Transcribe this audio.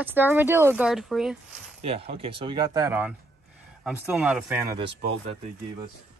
That's the ArmadilloGuard for you. Yeah, okay, so we got that on. I'm still not a fan of this bolt that they gave us.